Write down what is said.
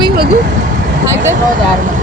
रघु, हाय कर।